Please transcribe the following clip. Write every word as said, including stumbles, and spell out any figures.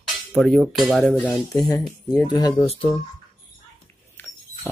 प्रयोग के बारे में जानते हैं। ये जो है दोस्तों।